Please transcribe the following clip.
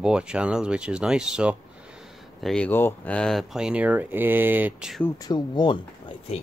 Both channels, which is nice. So there you go. Pioneer A221, I think.